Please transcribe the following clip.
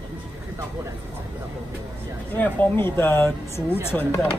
因为蜂蜜的储存的。